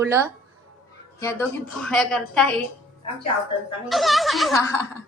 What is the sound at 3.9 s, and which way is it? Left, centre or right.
A woman's voice, centre.